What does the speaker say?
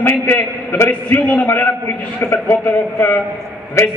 Момент е да бъде силно намалена политическата квота в